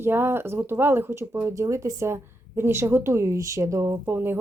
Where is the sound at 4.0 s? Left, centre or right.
Right.